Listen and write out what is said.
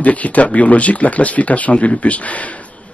Des critères biologiques de la classification du lupus.